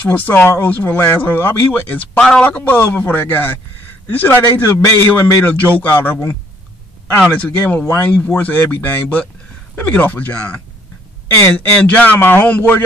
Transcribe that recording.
For Sar for last. I mean, he went and spiral like a mother for that guy. It's like they just made him and made a joke out of him. Honestly, gave him a whiny voice and everything. But let me get off of John. And John, my homeboy.